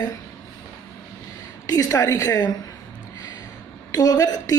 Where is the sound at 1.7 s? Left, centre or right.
Left.